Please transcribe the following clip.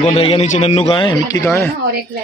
कौन रह गया नीचे? नन्नू कहाँ है? विक्की कहाँ है?